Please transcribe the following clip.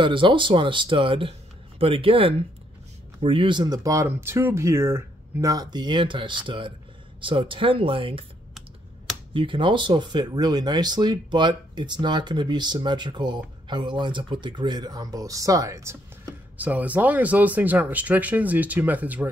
That is also on a stud, but again, we're using the bottom tube here, not the anti-stud. So 10 length, you can also fit really nicely, but it's not going to be symmetrical how it lines up with the grid on both sides. So as long as those things aren't restrictions, these two methods work.